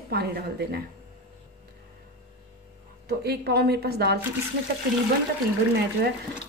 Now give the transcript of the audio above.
पानी डाल देना है। तो एक पाव मेरे पास दाल थी, इसमें तकरीबन मैं जो है।